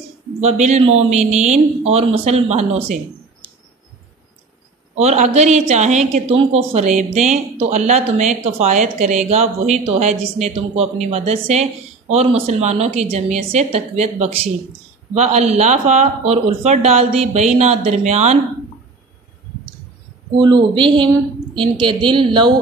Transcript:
वबिल मोमिनीन, और मुसलमानों से। और अगर ये चाहें कि तुमको फ़रेब दें तो अल्लाह तुम्हें कफ़ायत करेगा, वही तो है जिसने तुमको अपनी मदद से और मुसलमानों की जमीयत से तक़वियत बख्शी। व अल्लाफ़ा, और उल्फत डाल दी, बैना दरमियान, कुलूबिहिम, इनके दिल, लौ।